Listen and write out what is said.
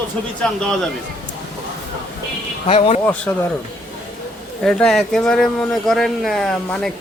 ছবি চান দেওয়া যাবে। ভাই অসাধারণ, এটা একেবারে মনে করেন মানে।